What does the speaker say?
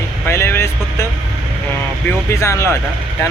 पहिल्या वेळेस फक्त POPचा आणला होता.